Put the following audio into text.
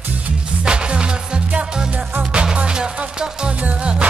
Saka masaka ona ona ona ona.